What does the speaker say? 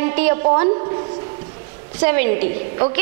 90 upon 70. Okay.